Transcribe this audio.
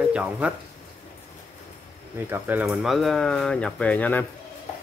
Chọn hết. Đây cặp đây là mình mới nhập về nha anh em.